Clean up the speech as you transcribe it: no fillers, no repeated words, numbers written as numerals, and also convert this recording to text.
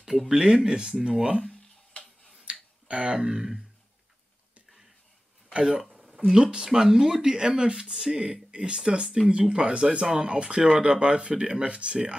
Problem ist nur, also nutzt man nur die MFC, ist das Ding super. Also da ist auch noch ein Aufkleber dabei für die MFC.